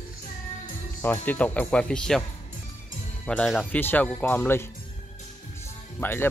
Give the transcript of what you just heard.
Rồi tiếp tục em qua phía sau. Và đây là phía sau của con âm ly. 703.